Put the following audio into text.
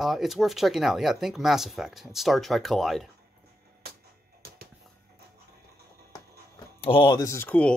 It's worth checking out. Yeah, think Mass Effect and Star Trek Collide. Oh, this is cool.